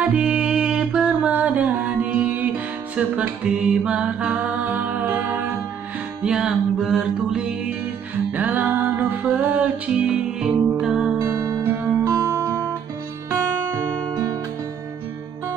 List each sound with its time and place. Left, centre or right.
0.0 s music: centre
6.2 s music: centre
8.3 s music: right; by 11.1 s centre
11.3 s music: right